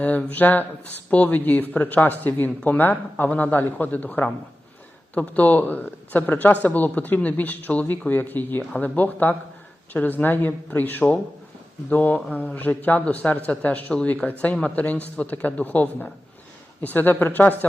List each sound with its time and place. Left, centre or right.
0.0 s speech: left